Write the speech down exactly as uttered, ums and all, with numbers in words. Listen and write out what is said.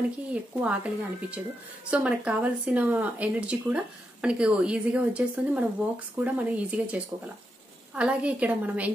మనకి ఎక్కువ ఆకలిగా అనిపించదు. సో మనకు కావాల్సిన ఎనర్జీ కూడా మనకి ఈజీగా వచ్చేస్తుంది. మన వర్క్స్ కూడా మనం ఈజీగా చేసుకోగలం. అలాగే ఇక్కడ మనం ఏం